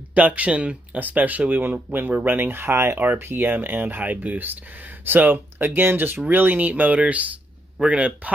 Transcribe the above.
Duction, especially when we're running high RPM and high boost. So again, just really neat motors. We're going to